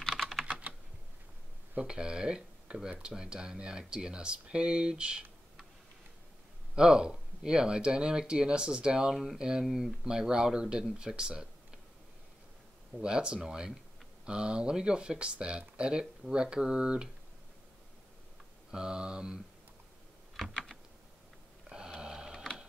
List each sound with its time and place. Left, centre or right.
0.0 s typing: centre
0.5 s typing: right
1.8 s speech: centre
6.7 s speech: centre
12.9 s speech: centre
18.7 s speech: centre
20.4 s typing: centre
21.6 s a sound: centre